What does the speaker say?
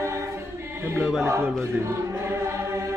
Men blan yo pale kreyòl pase m.